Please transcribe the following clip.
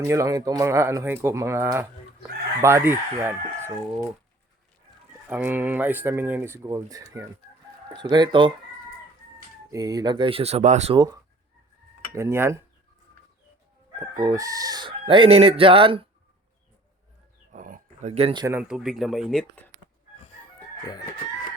Nyo lang itong mga ano ko, mga body. Yan. So, ang mais namin ngayon is gold. Yan. So, ganito. Ilagay siya sa baso. Ganyan. Tapos, naininit dyan. Oh, lagyan siya ng tubig na mainit. Yan.